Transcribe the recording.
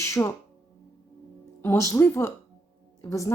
Що, можливо, ви знаєте,